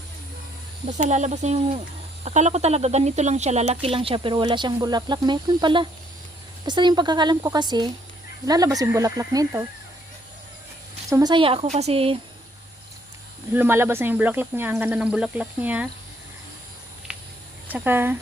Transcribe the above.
Basta lalabas na yung... Akala ko talaga ganito lang siya, lalaki lang siya, pero wala siyang bulaklak. Meron pala. Basta yung pagkakalam ko kasi, lalabas yung bulaklak nito. So masaya ako kasi lumalabas na yung bulaklak niya. Ang ganda ng bulaklak niya. Tsaka,